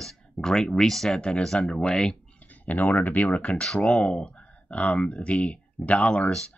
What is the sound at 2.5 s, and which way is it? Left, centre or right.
Speech, left.